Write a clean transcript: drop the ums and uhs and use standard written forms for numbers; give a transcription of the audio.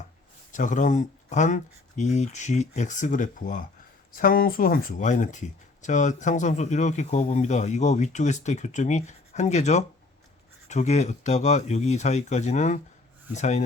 자, 그런 한 이 gx 그래프와 상수함수 y는 t. 자, 상수함수 이렇게 그어봅니다. 이거 위쪽에 있을 때 교점이 한 개죠. 두 개였다가 여기 사이까지는 이 사이는.